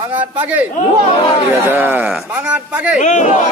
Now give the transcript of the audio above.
Semangat pagi. Luar biasa. Semangat pagi.